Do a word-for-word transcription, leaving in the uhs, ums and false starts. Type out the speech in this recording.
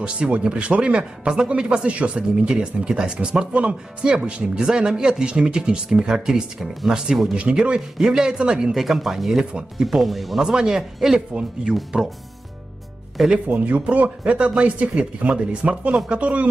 Сегодня пришло время познакомить вас еще с одним интересным китайским смартфоном с необычным дизайном и отличными техническими характеристиками. Наш сегодняшний герой является новинкой компании Elephone, и полное его название Elephone U Pro. Elephone U Pro — это одна из тех редких моделей смартфонов, которую